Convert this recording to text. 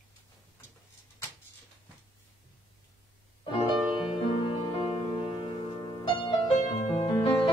(no speech)